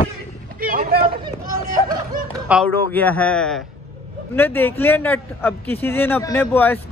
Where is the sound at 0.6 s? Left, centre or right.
Right.